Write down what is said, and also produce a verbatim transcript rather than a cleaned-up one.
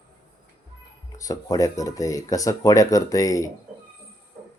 कसं खोड्या करतंय, कसं खोड्या करतंय.